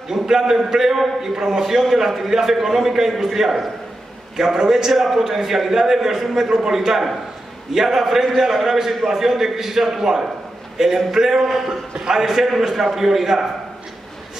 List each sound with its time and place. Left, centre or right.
0.1 s a man's voice: centre
4.9 s a man's voice: centre